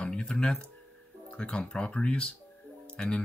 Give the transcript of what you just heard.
On Ethernet, click on Properties, and in